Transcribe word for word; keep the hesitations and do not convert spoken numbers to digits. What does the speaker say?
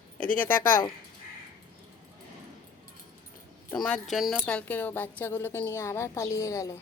এদিকে তাকাও। তোমার জন্য কালকের ও বাচ্চাগুলোকে নিয়ে আবার পালিয়ে গেল।